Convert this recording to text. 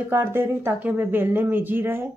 काट दे रही हूँ ताकि हमें बेलने में इजी रहे।